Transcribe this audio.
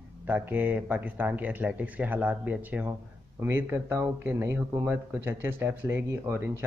ताकि पाकिस्तान के एथलेटिक्स के हालात भी अच्छे हों। उम्मीद करता हूँ कि नई हुकूमत कुछ अच्छे स्टेप्स लेगी और।